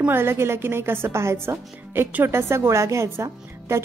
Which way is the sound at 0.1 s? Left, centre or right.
Right.